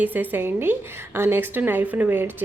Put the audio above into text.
తీసేసేయండి. నెక్స్ట్ నైఫ్ను వేడి.